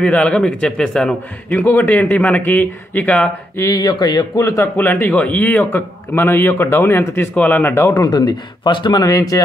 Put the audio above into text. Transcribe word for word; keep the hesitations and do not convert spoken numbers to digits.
విధాలుగా మీకు చెప్పేశాను. ఇంకొకటి ఏంటి మనకి ఇక ఈ యొక్క ఎక్కువలు తక్కువలు అంటే ఇగో ఈ యొక్క మనం ఈ యొక్క డౌన్ ఎంత తీసుకోవాలన్న డౌట్ ఉంటుంది. ఫస్ట్ మనం ఏం చేయాలి?